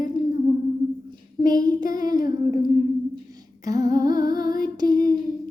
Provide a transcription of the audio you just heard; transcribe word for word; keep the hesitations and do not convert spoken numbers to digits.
മെയ്തലോടും കാറ്റിൽ.